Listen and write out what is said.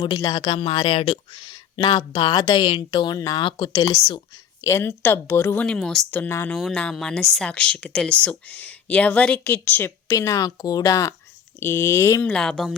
యముడిలాగా మారాడు. నా బాధ ఏంటో నాకు తెలుసు. ఎంత బరువుని మోస్తున్నానో నా మనస్సాక్షికి తెలుసు. ఎవరికి చెప్పినా కూడా ఏం లాభం.